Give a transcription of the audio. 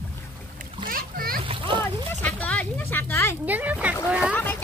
Ồ, dính nó sặc rồi, dính nó sặc rồi. Dính nó sặc rồi đó.